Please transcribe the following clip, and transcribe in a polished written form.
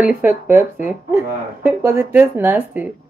Fake Pepsi. Because it tastes nasty.